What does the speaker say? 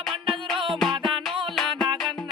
మండదురో మాదానోల Naganna.